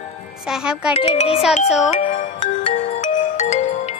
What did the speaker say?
So I have cut it this also.